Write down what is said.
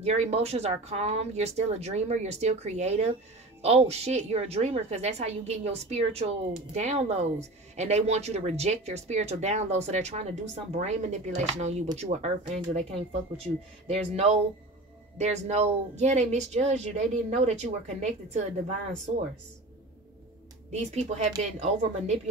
Your emotions are calm. You're still a dreamer. You're still creative. Oh, shit, you're a dreamer because that's how you get your spiritual downloads. And they want you to reject your spiritual downloads. So they're trying to do some brain manipulation on you. But you an earth angel. They can't fuck with you. There's no, yeah, they misjudged you. They didn't know that you were connected to a divine source. These people have been over manipulated.